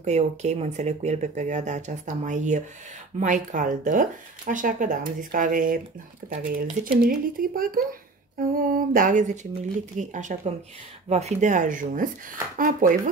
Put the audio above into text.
Că e ok, mă înțeleg cu el pe perioada aceasta mai caldă. Așa că da, am zis că are, cât are el? 10 ml parcă? Da, are 10 ml, așa că va fi de ajuns. Apoi vă